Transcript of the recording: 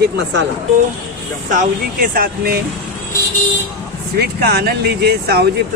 एक मसाला तो सावजी के साथ में स्वीट का आनंद लीजिए। सावजी।